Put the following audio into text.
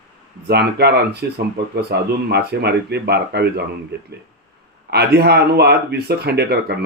जाणकारांशी संपर्क साधून मासेमारीतले बारकावे जाणून घेतले. आधी हा अनुवाद वि. स. खांडेकर करणार.